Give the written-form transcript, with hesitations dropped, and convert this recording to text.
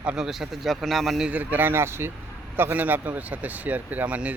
আপনাদের সাথে যখন আমার নিজের গ্রামে আসি তখন আমি আপনাদের সাথে শেয়ার করি আমার নিজের।